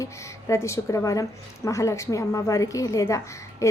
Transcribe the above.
ప్రతి శుక్రవారం మహాలక్ష్మి అమ్మవారికి లేదా.